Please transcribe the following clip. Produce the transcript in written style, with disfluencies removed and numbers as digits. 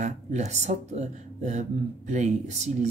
لە 100 پلەی.